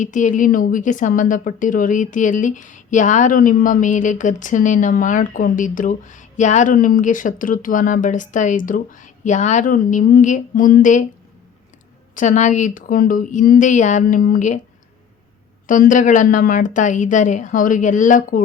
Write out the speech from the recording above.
ರೀತಿಯಲ್ಲಿ ನೋವಿಗೆ ಸಂಬಂಧಪಟ್ಟಿರೋ ರೀತಿಯಲ್ಲಿ ಯಾರು ನಿಮ್ಮ ಮೇಲೆ ಗರ್ಜನೆಯನ್ನು ಮಾಡಿಕೊಂಡಿದ್ರು, ಯಾರು ನಿಮಗೆ ಶತ್ರುತ್ವನ ಬೆಳೆಸ್ತಾ ಇದ್ದರು, ಯಾರು ನಿಮಗೆ ಮುಂದೆ ಚೆನ್ನಾಗಿ ಇದ್ಕೊಂಡು ಹಿಂದೆ ಯಾರು ನಿಮಗೆ ತೊಂದರೆಗಳನ್ನು ಮಾಡ್ತಾ ಇದ್ದಾರೆ, ಅವರಿಗೆಲ್ಲ ಕೂಡ.